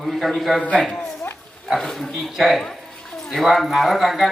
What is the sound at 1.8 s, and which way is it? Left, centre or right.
Speech, centre.